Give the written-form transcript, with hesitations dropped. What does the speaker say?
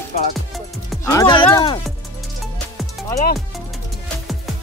आजा आजा। आजा।